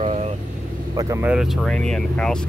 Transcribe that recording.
Like a Mediterranean house.